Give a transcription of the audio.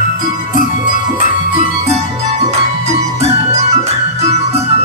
(no speech)